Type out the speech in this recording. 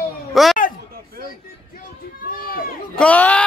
Go!